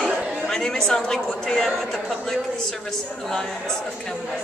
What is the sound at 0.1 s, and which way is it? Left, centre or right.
Chatter, centre.